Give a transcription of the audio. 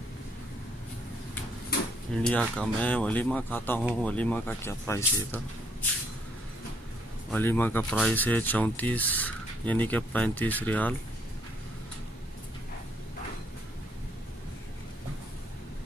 India का मैं वलीमा खाता हूँ। वलीमा का क्या प्राइस है इधर? वलीमा का प्राइस है 34 यानी कि 35 रियाल।